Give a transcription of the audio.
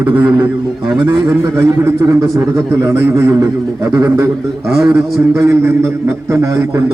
ുള്ളൂ, അവനെ എന്റെ കൈപിടിച്ചുകൊണ്ട് സ്വർഗത്തിൽ അണയുകയുള്ളൂ. അതുകൊണ്ട് ആ ഒരു ചിന്തയിൽ നിന്ന് മുക്തമായിക്കൊണ്ട്.